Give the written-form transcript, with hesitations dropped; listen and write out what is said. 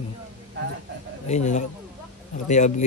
Ayun yun, nakita yung.